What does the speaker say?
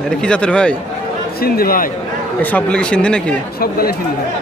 এটা কি জাতের ভাই? সিন্ধি ভাই। এই সবগুলো কি সিন্ধি নাকি? সবগুলো সিন্ধি।